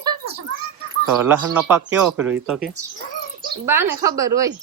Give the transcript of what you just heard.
તો લહણનો પાક કેવો કર્યો એ તો કે? બાને ખબર હોય.